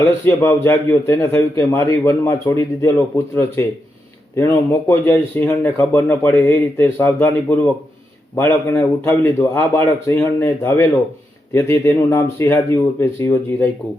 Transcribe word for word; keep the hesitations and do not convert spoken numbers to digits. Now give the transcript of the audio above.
આલસ્ય ભાવ જાગ્યો. તેને થયું કે મારી વનમાં છોડી દીધેલો પુત્ર છે. તેનો મોકો જઈ સિંહણને ખબર ન પડે એ રીતે સાવધાનીપૂર્વક બાળકને ઉઠાવી લીધો. આ બાળક સિંહણને ધાવેલો, તેથી તેનું નામ સિંહાજી ઉર્ફે શિવજી રાખ્યું.